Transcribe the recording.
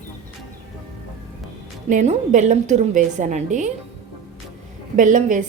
నేను బెల్లం తురుము వేసానండి. బెల్లం వేసి.